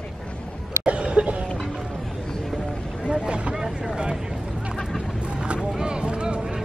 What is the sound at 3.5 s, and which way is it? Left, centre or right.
Vehicle, centre.